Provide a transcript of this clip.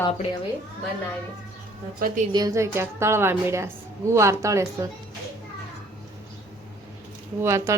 આપણે હવે બનાવીએ. પતિદેવ જો ક્યાંક તળવા મળ્યા, ગુવાર તળે છે, ગુવાર તળે.